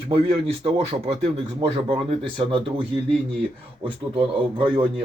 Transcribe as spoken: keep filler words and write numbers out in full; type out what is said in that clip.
Ймовірність того, що противник зможе боронитися на другій лінії, ось тут он, в районі.